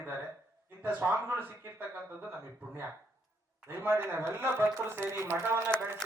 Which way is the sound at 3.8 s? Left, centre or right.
Right.